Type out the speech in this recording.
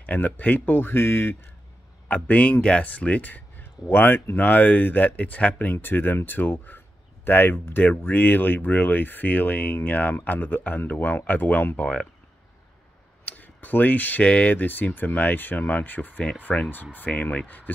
And the people who are being gaslit won't know that it's happening to them till they're really, really feeling overwhelmed by it. Please share this information amongst your friends and family.